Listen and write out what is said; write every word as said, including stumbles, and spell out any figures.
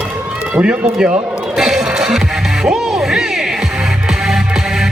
오리온 공격. 우리.